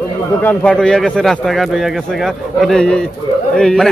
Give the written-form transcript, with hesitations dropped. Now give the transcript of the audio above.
দোকানপাট হইয়া গেছে, রাস্তাঘাট হইয়া গেছে গা। মানে।